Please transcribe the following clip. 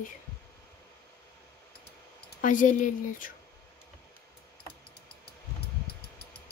А зелье для чого?